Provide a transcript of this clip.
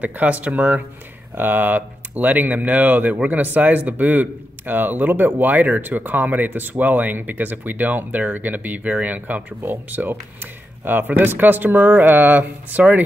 The customer, letting them know that we're going to size the boot a little bit wider to accommodate the swelling, because if we don't, they're going to be very uncomfortable. So for this customer, sorry to